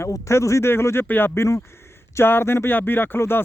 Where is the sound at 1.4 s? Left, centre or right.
Left.